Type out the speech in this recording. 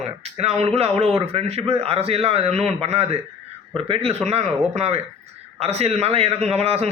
ஏன்னா அவங்களுக்குள்ள அவ்வளோ ஒரு ஃப்ரெண்ட்ஷிப்பு. அரசியல்லாம் அது ஒன்றும் பண்ணாது. ஒரு பேட்டியில் சொன்னாங்க ஓப்பனாகவே, அரசியல் மேலே எனக்கும் கமல்ஹாசன்.